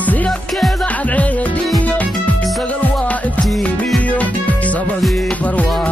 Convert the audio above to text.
Siradkeeda cadceediyo sagal waa iftiimiyo sabadii barwaa.